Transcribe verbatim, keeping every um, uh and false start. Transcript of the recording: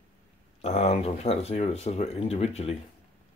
And I'm trying to see what it says individually.